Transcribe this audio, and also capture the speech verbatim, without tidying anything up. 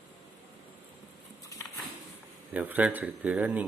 Left hand side கீழே நீங்கள்.